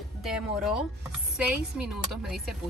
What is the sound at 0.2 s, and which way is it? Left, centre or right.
Speech, centre.